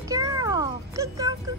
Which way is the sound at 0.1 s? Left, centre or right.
Centre.